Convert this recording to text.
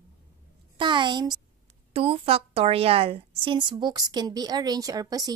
times 2 factorial, since books can be arranged or positioned.